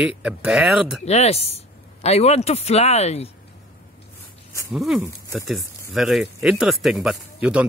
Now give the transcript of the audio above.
A bird? Yes, I want to fly. That is very interesting, but you don't